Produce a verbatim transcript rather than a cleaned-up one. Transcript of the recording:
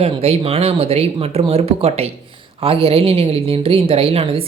சிவகங்கை, மானாமதுரை மற்றும் அருப்புக்கோட்டை ஆகிய ரயில் நிலையங்களில் நின்று இந்த ரயிலானது.